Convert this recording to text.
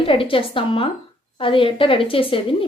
Ready చేస్తామ్మా. అది ఎట్ట ready చేసేది.